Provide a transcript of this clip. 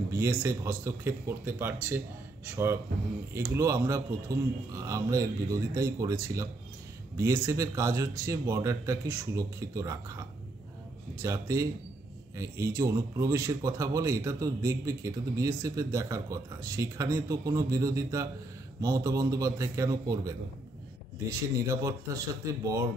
BSF হস্তক্ষেপ করতে পারছে, এগুলো আমরা এর বিরোধিতাই করেছিলাম। বিএসএফের কাজ হচ্ছে বর্ডারটাকে সুরক্ষিত রাখা, যাতে এই যে অনুপ্রবেশের কথা বলে, এটা তো দেখবে কি, এটা তো বিএসএফের দেখার কথা। সেখানে তো কোনো বিরোধিতা মমতা বন্দ্যোপাধ্যায় কেন করবেন? দেশের নিরাপত্তার সাথে।